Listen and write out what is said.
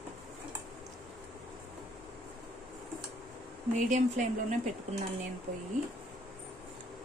Medium ఫ్లేమ్లోనే పెట్టుకున్నాను నేను పొయ్యి.